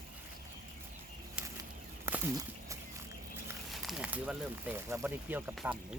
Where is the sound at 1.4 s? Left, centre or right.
Centre.